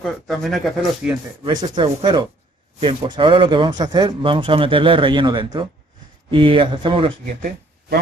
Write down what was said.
También hay que hacer lo siguiente. ¿Veis este agujero? Bien, pues ahora lo que vamos a hacer, vamos a meterle relleno dentro. Y hacemos lo siguiente.